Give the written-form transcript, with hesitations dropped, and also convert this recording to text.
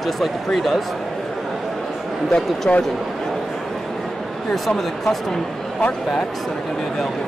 Just like the Pre does. Inductive charging. Here are some of the custom ArcBacks that are going to be available